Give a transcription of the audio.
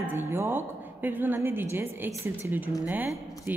Yok. Ve biz buna ne diyeceğiz? Eksiltili cümle.